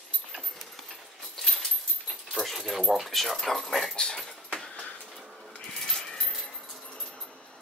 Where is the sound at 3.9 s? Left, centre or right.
Centre.